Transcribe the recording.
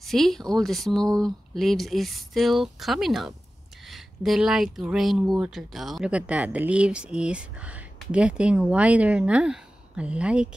See, all the small leaves is still coming up. They like rainwater though. Look at that, the leaves is getting wider now. I like.